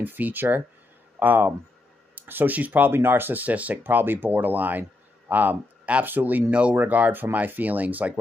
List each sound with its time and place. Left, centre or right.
0.0 s speech: right
2.9 s speech: right
3.8 s speech: right
6.5 s speech: right
6.8 s speech: right